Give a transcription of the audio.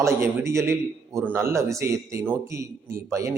நாளைய விடியலில் ஒரு நல்ல விஷயத்தை நோக்கி நீ பயணி.